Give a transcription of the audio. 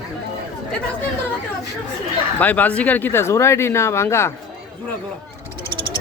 ভাই বাজিকার কিতা জোড়াইডি না ভাঙ্গা?